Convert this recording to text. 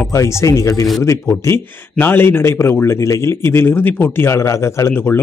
இசை நிகழ்வின் இறுதிப் போட்டி நாளை நடைபெற உள்ள நிலையில் இதில் இறுதிப் போட்டியாளராக கலந்து கொள்ளும்.